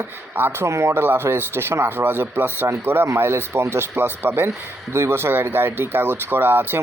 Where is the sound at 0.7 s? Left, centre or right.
Right.